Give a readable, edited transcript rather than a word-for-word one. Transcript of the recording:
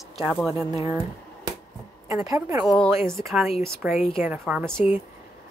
Dabble it in there. And the peppermint oil is the kind that you spray, you get in a pharmacy.